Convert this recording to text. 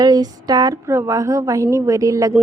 Star प्रवाह वाहिनीवरील.